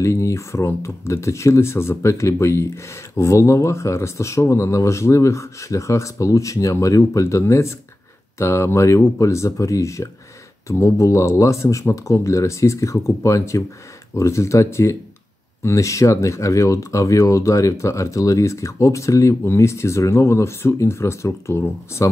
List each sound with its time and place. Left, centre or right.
0.0 s speech: left